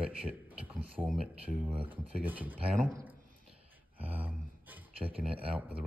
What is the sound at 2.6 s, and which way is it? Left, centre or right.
Speech, right.